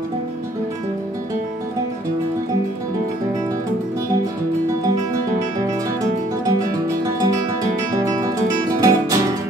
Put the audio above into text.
(no speech)